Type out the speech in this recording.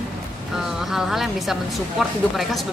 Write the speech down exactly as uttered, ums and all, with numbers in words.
Eh, hal-hal yang bisa mensupport hidup mereka.